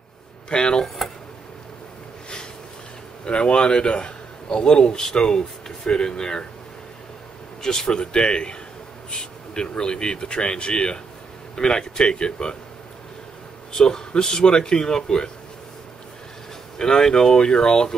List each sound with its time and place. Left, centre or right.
0.5 s a man's voice: left
0.8 s a sound: centre
3.3 s a man's voice: left
7.6 s a man's voice: centre
13.7 s a man's voice: centre
16.7 s a man's voice: centre